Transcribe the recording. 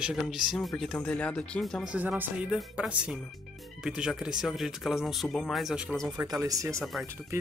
Chegando de cima, porque tem um telhado aqui, então elas fizeram a saída pra cima. O pito já cresceu, acredito que elas não subam mais, acho que elas vão fortalecer essa parte do pito.